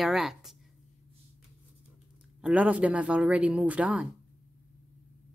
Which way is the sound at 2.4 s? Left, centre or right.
Centre.